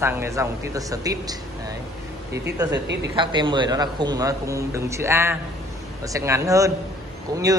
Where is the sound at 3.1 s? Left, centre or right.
Centre.